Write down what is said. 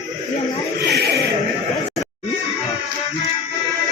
ये हमारे।